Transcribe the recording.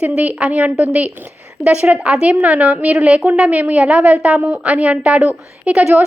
అని అంటుంది. దశరథ్ అదేం నాన్న, మీరు లేకుండా మేము ఎలా వెళ్తాము అని అంటాడు. ఇక.